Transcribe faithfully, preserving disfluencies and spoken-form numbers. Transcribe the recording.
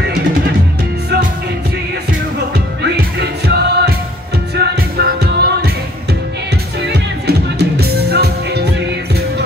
So in tears you will reap the joy, turning my mourning into dancing. So in tears you will.